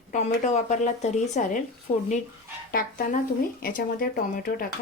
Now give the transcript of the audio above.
Tomato वापरला तरीही चालेल. फोडणी टाकताना तुम्ही याच्यामध्ये टोमॅटो टाका.